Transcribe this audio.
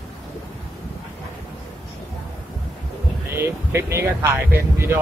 คลิปนี้ก็ถ่ายเป็นวิดีโอ